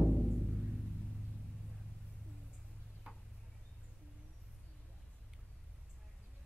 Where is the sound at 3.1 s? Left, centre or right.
Right.